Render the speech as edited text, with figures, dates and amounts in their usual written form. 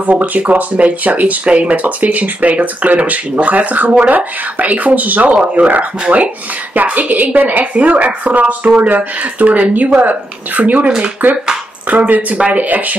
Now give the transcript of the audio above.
Bijvoorbeeld je kwast een beetje zou insprayen met wat fixing spray, dat de kleuren misschien nog heftiger worden. Maar ik vond ze zo al heel erg mooi. Ja, ik ben echt heel erg verrast door de nieuwe, vernieuwde make-up producten bij de Action.